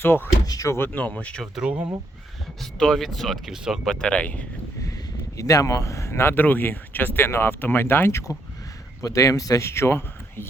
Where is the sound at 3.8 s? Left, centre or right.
Centre.